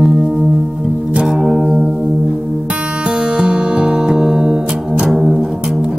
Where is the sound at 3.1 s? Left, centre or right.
Centre.